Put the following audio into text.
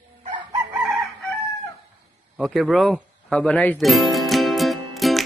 Okay bro, have a nice day.